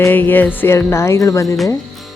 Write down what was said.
S, ಎರಡು ನಾಯಿಗಳು ಬಂದಿದೆ.